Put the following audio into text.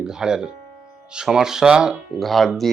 ঘাড়ের সমস্যা, ঘাড় দিয়ে।